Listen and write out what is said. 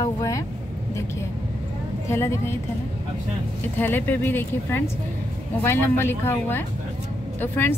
हुआ है। देखिए थैला दिखाइए, थैला, ये थैले पे भी देखिए friends mobile number लिखा हुआ है। तो फ्रेंड्स।